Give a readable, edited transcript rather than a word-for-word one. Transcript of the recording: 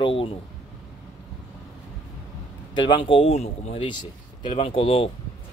1. Este es el banco 1, como se dice. Este es el banco 2.